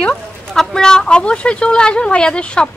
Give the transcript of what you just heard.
আপনারা অবশ্যই চলে আসবেন ভাইয়াদের শপ।